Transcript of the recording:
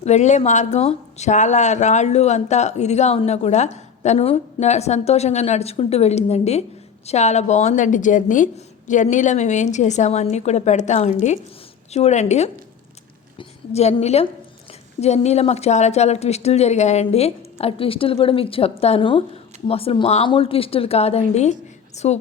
వెళ్ళే మార్గం చాలా రాళ్ళు అంతా ఇదిగా ఉన్నా కూడా తను సంతోషంగా నడుచుకుంటూ వెళ్ళిందండి. చాలా బాగుందండి జర్నీ. జర్నీలో మేము ఏం చేసామో అన్నీ కూడా పెడతామండి, చూడండి. జర్నీలో మాకు చాలా చాలా ట్విస్టులు జరిగాయండి. ఆ ట్విస్టులు కూడా మీకు చెప్తాను. అసలు మామూలు ట్విస్టులు కాదండి.